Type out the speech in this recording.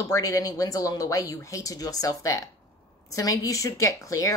Celebrated any wins along the way, you hated yourself there. So maybe you should get clear